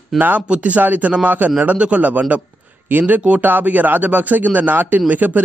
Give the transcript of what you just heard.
நாம் புத்திசாலித்தனமாக நடந்து கொள்ள வேண்டும். இன்று கோட்டாபய ராஜபக்ச இந்த நாட்டின் மிகப்பெரிய